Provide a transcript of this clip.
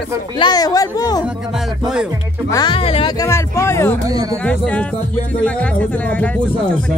La dejó el bus. Se va a quemar el pollo. Ah, se le va a quemar el pollo. Las últimas pupusas están yendo ya, las últimas pupusas.